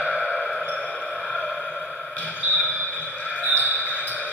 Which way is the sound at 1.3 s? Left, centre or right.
Centre.